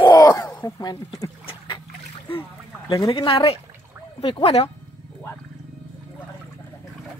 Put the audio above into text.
Oh, men. Lah ngene iki narik. Tapi kuat ya? Kuat.